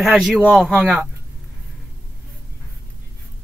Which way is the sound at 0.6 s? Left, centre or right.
Centre.